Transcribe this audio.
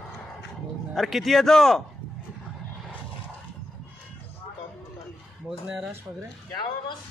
अरे किती येतो? मोजण्याराज वगैरे.